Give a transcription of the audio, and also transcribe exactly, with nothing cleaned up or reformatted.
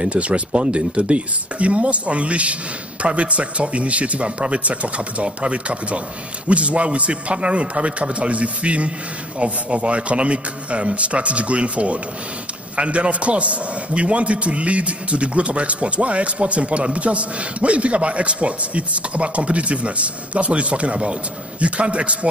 Is responding to this. It must unleash private sector initiative and private sector capital, private capital, which is why we say partnering with private capital is the theme of, of our economic um, strategy going forward. And then, of course, we want it to lead to the growth of exports. Why are exports important? Because when you think about exports, it's about competitiveness. That's what it's talking about. You can't export.